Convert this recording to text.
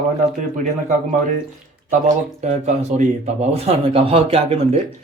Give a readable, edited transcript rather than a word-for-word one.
അതിന്റെ അകത്ത് പിടിയെന്നൊക്കെ ആക്കുമ്പോൾ അവർ തബാവ്, സോറി തബാവ് എന്നാണ്, കബാബൊക്കെ ആക്കുന്നുണ്ട്.